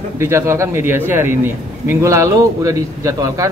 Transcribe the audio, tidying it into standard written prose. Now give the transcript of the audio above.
Dijadwalkan mediasi hari ini. Minggu lalu udah dijadwalkan.